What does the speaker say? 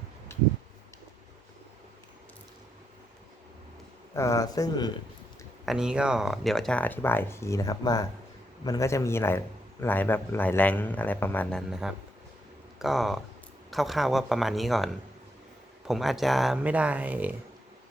ซึ่ง อันนี้ก็เดี๋ยวจะอธิบายอีกทีนะครับว่า มันก็จะมีหลายหลายแบบหลาย rank อะไรประมาณนั้นนะครับ ก็ คร่าวๆว่าประมาณนี้ก่อน ผมอาจจะไม่ได้